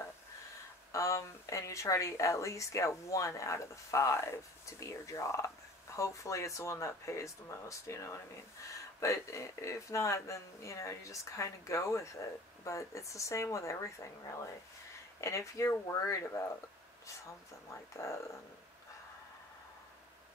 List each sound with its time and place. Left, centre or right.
0.9 s a woman's voice: left